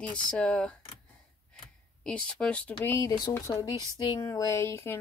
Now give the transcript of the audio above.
This is supposed to be. There's also this thing where you can